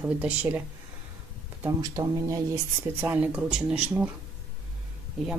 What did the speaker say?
Вытащили, потому что у меня есть специальный крученный шнур. И я